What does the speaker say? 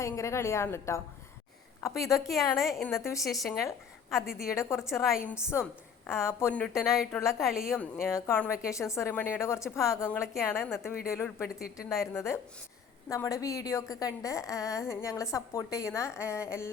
ഭയങ്കര കളിയാണ് കേട്ടോ. അപ്പോൾ ഇതൊക്കെയാണ് ഇന്നത്തെ വിശേഷങ്ങൾ. അതിഥിയുടെ കുറച്ച് റൈംസും പൊന്നുട്ടനായിട്ടുള്ള കളിയും കോൺവെക്കേഷൻ സെറിമണിയുടെ കുറച്ച് ഭാഗങ്ങളൊക്കെയാണ് ഇന്നത്തെ വീഡിയോയിൽ ഉൾപ്പെടുത്തിയിട്ടുണ്ടായിരുന്നത്. നമ്മുടെ വീഡിയോ ഒക്കെ കണ്ട് ഞങ്ങളെ സപ്പോർട്ട് ചെയ്യുന്ന എല്ലാ